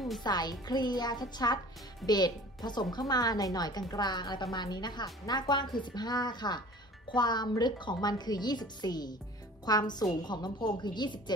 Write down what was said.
ใสเคลียร์ชัดๆเบสผสมเข้ามาหน่อยๆกลางๆอะไรประมาณนี้นะคะ หน้ากว้างคือ 15 ค่ะ ความลึกของมันคือ 24 ความสูงของลำโพงคือ 27